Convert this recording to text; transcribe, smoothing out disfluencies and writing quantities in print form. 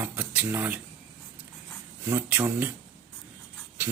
44, 101.